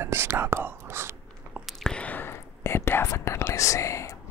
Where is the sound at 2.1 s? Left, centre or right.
Left.